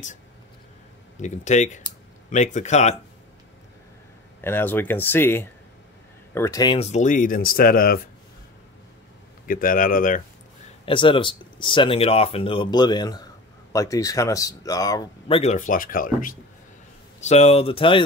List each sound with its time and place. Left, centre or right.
1.1 s speech: left
4.4 s speech: centre; by 8.1 s left
9.5 s speech: left
10.9 s speech: left